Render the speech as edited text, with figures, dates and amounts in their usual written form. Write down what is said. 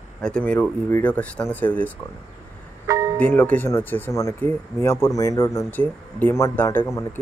అయితే మీరు ఈ వీడియో ఖచ్చితంగా సేవ్ చేసుకోండి. దీని లొకేషన్ వచ్చేసి మనకి మియాపూర్ మెయిన్ రోడ్ నుంచి డీమార్ట్ దాటాక మనకి.